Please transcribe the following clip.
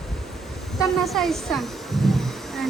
त्यांना साईज सांग.